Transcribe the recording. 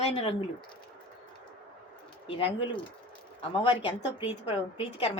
రంగులు. ఈ రంగులు అమ్మవారికి ఎంతో ప్రీతికరమైన.